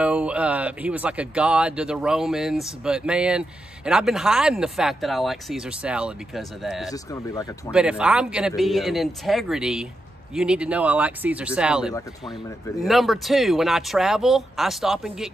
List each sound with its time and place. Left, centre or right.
0.0 s speech: centre
6.9 s speech: centre
7.7 s speech: centre